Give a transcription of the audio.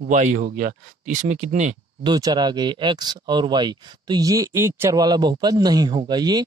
y हो गया। तो इसमें कितने दो चर आ गए, x और y। तो ये एक चर वाला बहुपद नहीं होगा, ये।